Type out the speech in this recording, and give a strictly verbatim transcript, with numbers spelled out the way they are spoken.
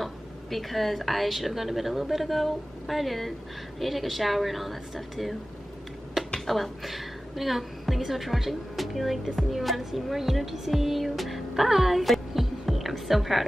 Because I should have gone to bed a little bit ago, but I didn't. I need to take a shower and all that stuff too. Oh well. I'm gonna go. Thank you so much for watching. If you like this and you wanna see more, you know to see you. Bye! I'm so proud.